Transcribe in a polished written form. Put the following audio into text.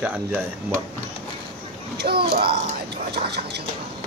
จะอันใหญ่หมด